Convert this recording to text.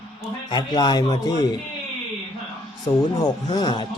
แอดไลน์มาที่ 065